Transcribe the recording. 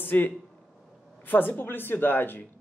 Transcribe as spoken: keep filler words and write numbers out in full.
Você fazer publicidade.